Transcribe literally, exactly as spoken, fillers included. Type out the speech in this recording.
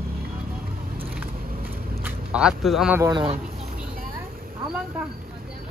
பார்த்து தாம்மா போகணும். ஆமாங்கக்கா.